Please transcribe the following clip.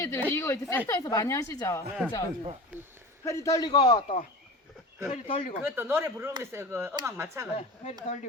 애들 이거 이제 센터에서 많이 하시죠? 그죠? 허리 돌리고 또 허리 돌리고. 그것도 노래 부르면서 그 음악 맞춰가. 허리 돌리고.